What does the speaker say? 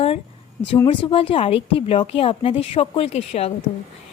ঝুমুর ওয়ার্ল্ডের আরেকটি ব্লগে আপনাদের সকলকে স্বাগত।